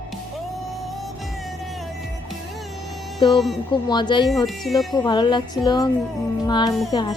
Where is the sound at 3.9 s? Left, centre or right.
Centre.